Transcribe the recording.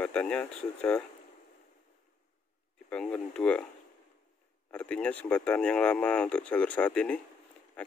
Jembatannya sudah dibangun dua. Artinya jembatan yang lama untuk jalur saat ini.